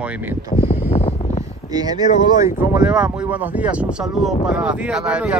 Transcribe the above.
Movimiento. Ingeniero Godoy, ¿cómo le va? Muy buenos días, un saludo para Ganadería.